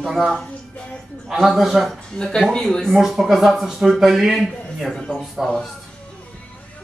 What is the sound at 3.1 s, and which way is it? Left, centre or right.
Speech, centre.